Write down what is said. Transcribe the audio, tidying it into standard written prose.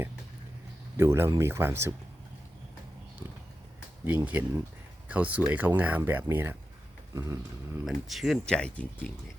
ดูแล้วมันมีความสุข ยิ่งเห็นเขาสวยเขางามแบบนี้นะ มันชื่นใจจริงๆเนี่ย